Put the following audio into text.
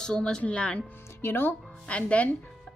So much land, and then.